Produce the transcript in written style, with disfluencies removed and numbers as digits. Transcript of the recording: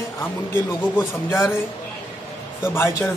हम उनके लोगों को समझा रहे, सब भाईचारे।